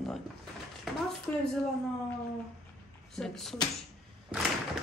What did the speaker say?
Маску я взяла на всякий случай.